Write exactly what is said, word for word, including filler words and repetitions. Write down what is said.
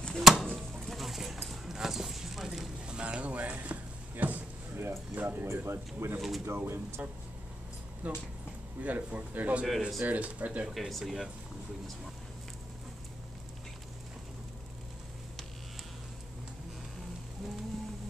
Okay, that's I'm out of the way. Yes? Yeah, you're out the way, but whenever we go in. No, we had it before. There it is. Oh, there it is. There it is, right there. Okay, so you have completeness one.